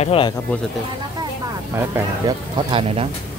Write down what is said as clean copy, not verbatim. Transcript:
เท่าไหร่ครับบัวสเต๊ะ ไม้ละ 8 บาท ไม้ละ 8 บาทเดี๋ยวเขาถ่ายหน่อยนะ